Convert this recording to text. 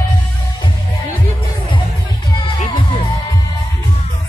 Не видно его. Видно?